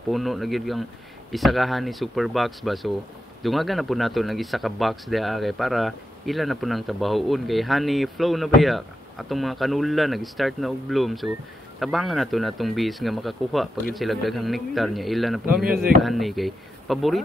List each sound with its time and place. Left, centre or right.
0.1 s speech: centre
15.7 s speech: right
16.0 s speech: centre